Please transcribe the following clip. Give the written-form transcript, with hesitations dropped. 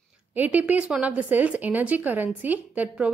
ATP is one of the cell's energy currency that provides